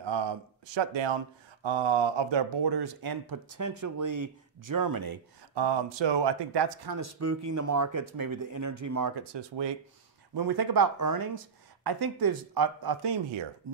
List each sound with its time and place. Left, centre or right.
0.0 s speech: right
7.0 s speech: right